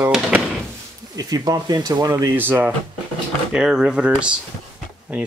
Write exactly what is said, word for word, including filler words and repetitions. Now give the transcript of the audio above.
So if you bump into one of these uh, air riveters and you